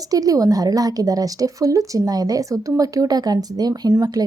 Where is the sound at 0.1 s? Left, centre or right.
Right.